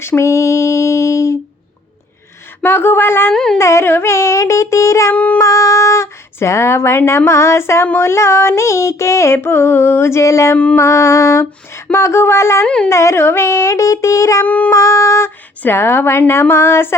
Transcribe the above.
లక్ష్మీ. మగువలందరూ వేడితిరమ్మా, శ్రావణ మాసములో నీకే పూజలమ్మా. మగువలందరూ వేడితిరమ్మా, శ్రావణ మాస.